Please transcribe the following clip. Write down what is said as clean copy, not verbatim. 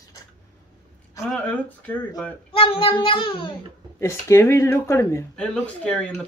It looks scary, but Nom, nom, nom. E scary look o le mea. It looks scary in the